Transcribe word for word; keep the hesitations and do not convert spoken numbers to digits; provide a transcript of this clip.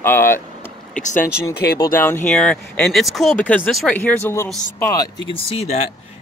Uh, extension cable down here, and it's cool because this right here is a little spot, if you can see that.